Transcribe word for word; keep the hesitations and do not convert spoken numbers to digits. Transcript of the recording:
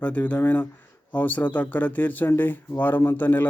ప్రతి విధమైన అవసరత అక్కర తీర్చండి. వారమంతా నెల.